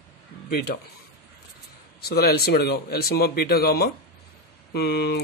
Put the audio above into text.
Beta. So இதெல்லாம் LCM எடுக்கிறோம். LCM of beta gamma.